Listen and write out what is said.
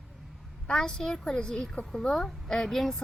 Ben Şehir Koleji İlkokulu 1.